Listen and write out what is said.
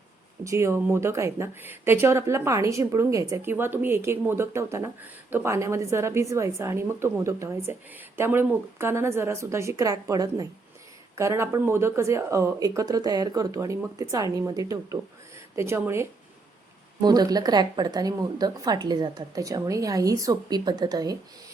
जी मोदक आहेत ना, त्याच्यावर आपल्याला पाणी शिंपडून घ्यायचं आहे किंवा तुम्ही एक एक मोदक ठेवताना तो पाण्यामध्ये जरा भिजवायचा आणि मग तो मोदक ठेवायचा आहे. त्यामुळे मोदकांना ना जरासुद्धा अशी क्रॅक पडत नाही, कारण आपण मोदक कसे एकत्र तयार करतो आणि मग ते चाळणीमध्ये ठेवतो, त्याच्यामुळे मोदकला क्रॅक पडतात आणि मोदक फाटले जातात. त्याच्यामुळे ह्याही सोपी पद्धत आहे.